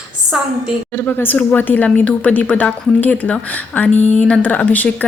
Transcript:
सांगते. तर बघा, सुरुवातीला मी धूपदीप दाखवून घेतलं आणि नंतर अभिषेक.